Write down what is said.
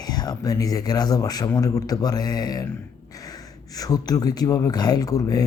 আপনি নিজেকে রাজা বাদশা মনে করতে পারেন। শত্রুকে কিভাবে ঘায়েল করবে।